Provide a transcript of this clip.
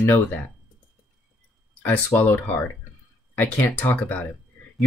Know that. I swallowed hard. I can't talk about him. You